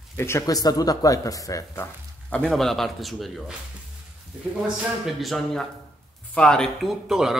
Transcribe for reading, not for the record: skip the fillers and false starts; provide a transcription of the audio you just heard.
E c'è questa tuta qua, è perfetta, almeno per la parte superiore, perché come sempre bisogna fare tutto con la